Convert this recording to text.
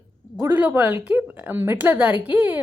గుడి లోపలికి మెట్ల దారికి.